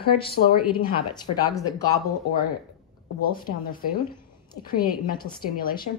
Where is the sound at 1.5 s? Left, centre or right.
Centre.